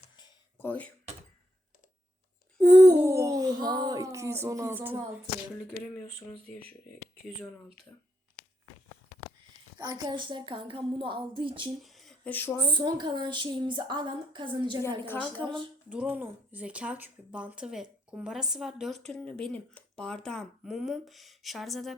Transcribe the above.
Koy. Oha, 216. 216. Şöyle göremiyorsunuz diye şöyle 216. Arkadaşlar, kankam bunu aldığı için Ve şu an son kalan şeyimizi alan kazanacak yani arkadaşlar. Kankamın drone'u, zeka küpü, bantı ve kumbarası var. Dört ürünü benim bardağım, mumum, şarj.